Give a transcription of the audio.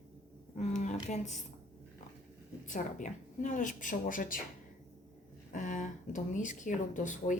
Więc co robię? Należy przełożyć do miski lub do słoika.